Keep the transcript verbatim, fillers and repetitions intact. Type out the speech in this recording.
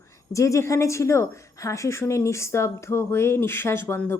যে যেখানে ছিল হাসি শুনে নিস্তব্ধ হয়ে নিঃশ্বাস বন্ধ।